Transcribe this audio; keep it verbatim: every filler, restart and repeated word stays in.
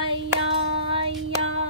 呀呀。